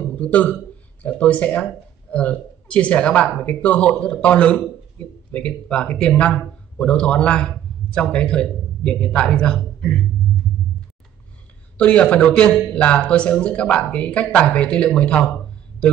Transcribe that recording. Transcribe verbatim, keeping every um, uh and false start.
Thứ tư là tôi sẽ uh, chia sẻ các bạn về cái cơ hội rất là to lớn về cái và cái tiềm năng của đấu thầu online trong cái thời điểm hiện tại bây giờ. Tôi đi vào phần đầu tiên là tôi sẽ hướng dẫn các bạn cái cách tải về tư liệu mời thầu.